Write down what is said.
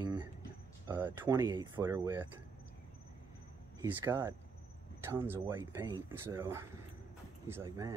A 28 footer with. He's got tons of white paint, so he's like, man,